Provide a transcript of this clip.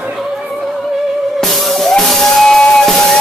(no speech)